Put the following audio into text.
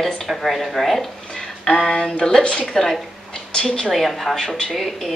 Reddest of red of red. And the lipstick that I particularly am partial to